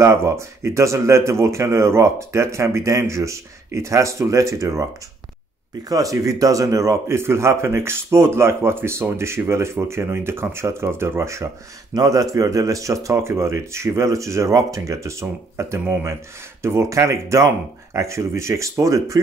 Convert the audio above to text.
Lava. It doesn't let the volcano erupt. That can be dangerous. It has to let it erupt. Because if it doesn't erupt, it will happen explode like what we saw in the Shiveluch volcano in the Kamchatka of the Russia. Now that we are there, let's just talk about it. Shiveluch is erupting at the moment. The volcanic dome, actually, which exploded